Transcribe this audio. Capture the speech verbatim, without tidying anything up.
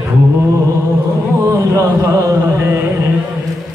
हो रहा है।